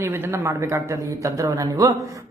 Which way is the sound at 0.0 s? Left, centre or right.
Right.